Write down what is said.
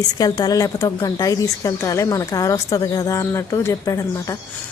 తీసుకెళ్తాలే, లేకపోతే ఒక గంట ఆగి తీసుకెళ్తాలే, మన కారు వస్తుంది కదా అన్నట్టు చెప్పాడనమాట.